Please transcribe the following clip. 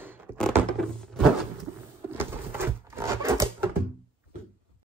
(no speech)